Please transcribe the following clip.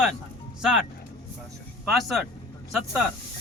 60, 65, 70.